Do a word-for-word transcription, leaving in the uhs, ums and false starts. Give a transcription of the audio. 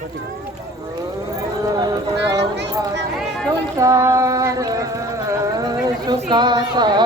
संसार सुखाचा.